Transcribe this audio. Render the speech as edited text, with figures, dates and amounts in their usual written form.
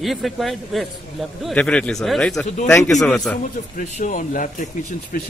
If required, yes, we'll have to do it. Definitely, sir. Yes. Right, sir. So Thank you so much, sir. So much of pressure on lab technicians, especially.